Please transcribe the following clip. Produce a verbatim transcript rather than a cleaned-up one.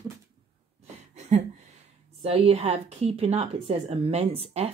So you have keeping up. It says immense